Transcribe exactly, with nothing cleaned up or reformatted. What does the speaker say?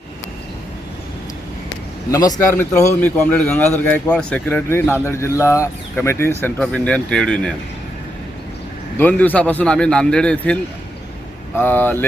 नमस्कार मित्र हो, मी कॉम्रेड गंगाधर गायकवाड, सेक्रेटरी, नांदेड जिल्हा committee, Centre of Indian Trade Union. दोन दिवसापासून आम्ही नांदेड येथील अ,